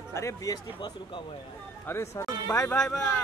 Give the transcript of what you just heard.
अरे BST बस रुका हुआ है यार। अरे sir bye bye bye.